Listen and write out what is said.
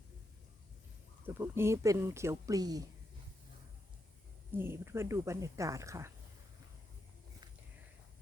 ส่วนพวกนี้เป็นเขียวปลี นี่เพื่อนๆดูบรรยากาศค่ะ